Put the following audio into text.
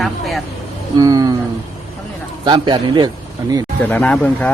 38 เท่านี้ล่ะ 38นี่เรียกอันนี้เจรณาเพิ่งครับ